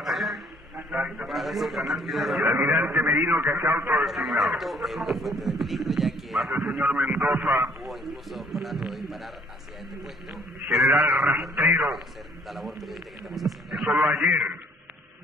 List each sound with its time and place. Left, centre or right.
0.0 s a sound: centre
0.7 s a sound: centre
1.2 s a man's voice: centre
2.5 s a man's voice: right
4.0 s speech: centre
6.9 s a man's voice: centre
7.8 s speech: centre
14.3 s a man's voice: right